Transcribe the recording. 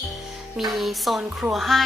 มีโซนครัวให้